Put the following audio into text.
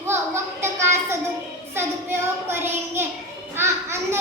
वक्त का सदुपयोग करेंगे।